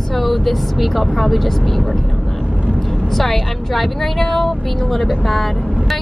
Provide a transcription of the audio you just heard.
So this week I'll probably just be working on that. Sorry, I'm driving right now, being a little bit bad.